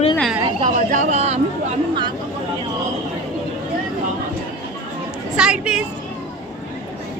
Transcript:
जावा जावा, आम्ही मागं. Side please.